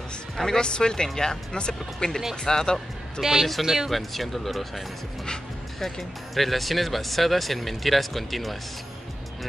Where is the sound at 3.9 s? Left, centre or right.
Centre.